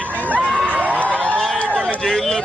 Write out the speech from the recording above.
ఒక అమాయకుడిని జైల్లో.